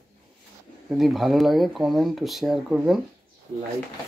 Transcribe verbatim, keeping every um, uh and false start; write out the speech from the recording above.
যদি ভালো লাগে কমেন্ট ও শেয়ার করবেন। লাইক।